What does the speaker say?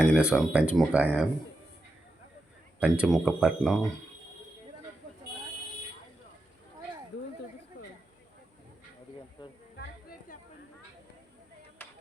Anjaneya Swamy Panchamukha Panchamukhapatnam.